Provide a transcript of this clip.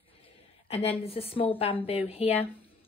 And then there's a small bamboo here.